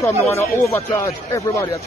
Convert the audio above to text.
Come now and overcharge everybody.